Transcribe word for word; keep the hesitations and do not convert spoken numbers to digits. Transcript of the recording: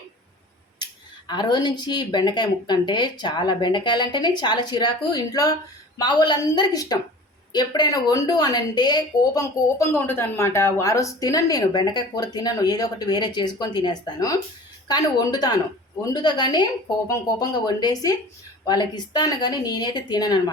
ఆ రోజు నుంచి బెండకాయ ముక్క అంటే చాలా, బెండకాయలు అంటేనే చాలా చిరాకు. ఇంట్లో మా వాళ్ళందరికీ ఇష్టం. ఎప్పుడైనా వండు అని అంటే కోపం కోపంగా ఉంటుంది అనమాట. ఆ రోజు తినను నేను, బెండకాయ కూర తినను, ఏదో ఒకటి వేరే చేసుకొని తినేస్తాను. కానీ వండుతాను, వండుతా కానీ కోపం కోపంగా వండేసి వాళ్ళకి ఇస్తాను, కానీ నేనైతే తినను అనమాట.